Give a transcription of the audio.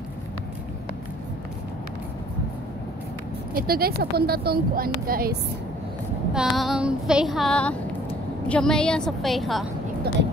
Ito guys, papunta tong kuan guys. Feiha, Jamea sa Feiha. Ito ay.